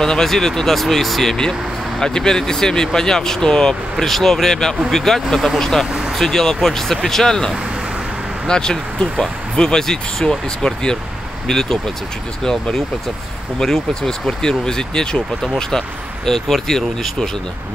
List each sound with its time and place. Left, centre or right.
0.0 s speech: centre
1.5 s speech: centre